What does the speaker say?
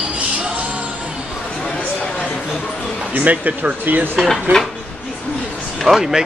You make the tortillas here too? Oh, you make